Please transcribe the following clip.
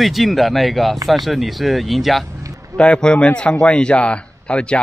最近的那个算是你是赢家。带朋友们参观一下他的家。